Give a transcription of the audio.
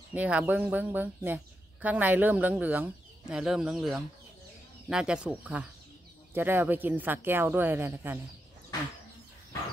นี่ค่ะ เบิ้งเบิ้งเบิ้งเนี่ย ข้างในเริ่มเหลืองๆ เนี่ยเริ่มเหลืองๆ น่าจะสุกค่ะ จะได้เอาไปกินสระแก้วด้วยเลยนะคะเนี่ย